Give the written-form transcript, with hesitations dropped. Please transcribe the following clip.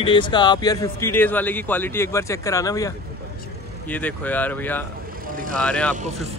Days का आप यार 50 डेज वाले की क्वालिटी एक बार चेक कराना भैया। ये देखो यार भैया दिखा रहे हैं आपको।